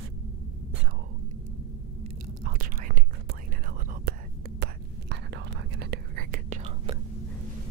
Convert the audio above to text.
So I'll try and explain it a little bit, but I don't know if I'm gonna do a very good job.